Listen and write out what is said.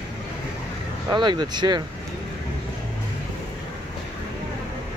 I like the chair.